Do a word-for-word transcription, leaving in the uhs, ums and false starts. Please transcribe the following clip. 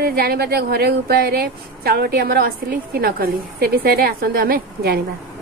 ଜାଣିବା ଯେ ଘରୋଇ ଉପାୟରେ ଚାଉଳଟି ଆମର ଅସଲି କି ନକଲି, ସେ ବିଷୟରେ ଆସନ୍ତୁ ଆମେ ଜାଣିବା।